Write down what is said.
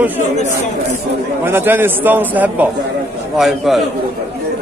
وهنا ثاني 6.5 الحبة. الله يبارك.